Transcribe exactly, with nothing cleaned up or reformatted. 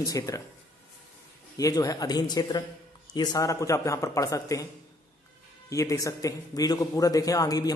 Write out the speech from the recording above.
क्षेत्र, ये जो है अधीन क्षेत्र, ये सारा कुछ आप यहाँ पर पढ़ सकते हैं, ये देख सकते हैं। वीडियो को पूरा देखें, आगे भी।